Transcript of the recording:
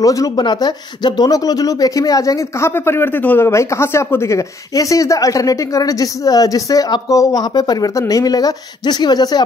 Close loop बनाता है। जब दोनों क्लोज लूप एक ही में आ जाएंगे, कहां पे परिवर्तित हो जाएगा भाई, कहां से आपको दिखेगा? AC is the alternating current, जिससे आपको वहां पे परिवर्तन नहीं मिलेगा, जिसकी वजह से।